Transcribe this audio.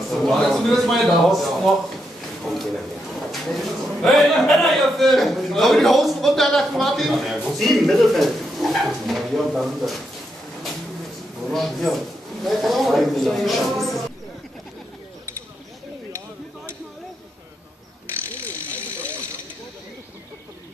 War zumindest mal da. Noch. Hey, die Männer hier filmen! Soll ich die Hosen runterlassen, Martin? 7, Mittelfeld. Hier und da sind. Oder? Hier.